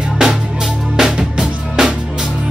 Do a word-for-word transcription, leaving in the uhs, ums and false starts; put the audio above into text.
(no speech)